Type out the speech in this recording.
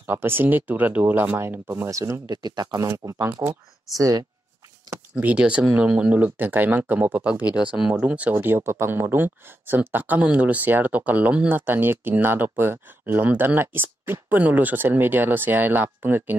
Kapésin turra dula mayén émpé mésudung, dékki takamém kumpangko sé video sém nolum dekaimang, kémopépak video sém modung, sé audio pépak modung, sém takamém nolu share toka, lomna tanié kinna dopé, lomdanna speed pé nolu social media lo share la appíngé kinna.